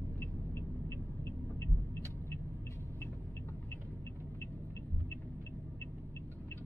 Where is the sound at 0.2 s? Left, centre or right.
Left.